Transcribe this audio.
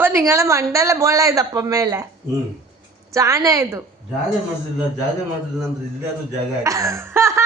ನಿಗಳ ಮಂಡಲ ಬೋಳ ಇದಪ್ಪ ಮೇಲೆ. ಚಾನೆ ಇದು. ಜಾಗ ಮಾಡಲಿಲ್ಲ, ಜಾಗ ಮಾಡಲಿಲ್ಲ ಅಂದ್ರೆ ಇಲ್ಲಾದ್ರೂ ಜಾಗ ಆಗಿಲ್ಲ.